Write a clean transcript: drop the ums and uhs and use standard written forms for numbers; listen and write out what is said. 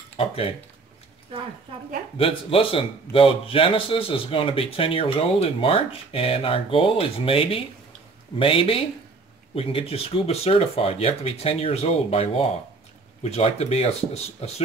Okay. Rồi, xong chứ. Listen, though, Genesis is going to be 10 years old in March, and our goal is maybe we can get you scuba certified. You have to be 10 years old by law. Would you like to be a